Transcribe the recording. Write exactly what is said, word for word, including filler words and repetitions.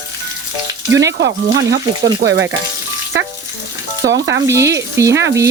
อยู่ในคอกหมูเฮานี่เฮาปลูกต้นกล้วยไว้กะสัก สองสามหวีสี่ห้าหวี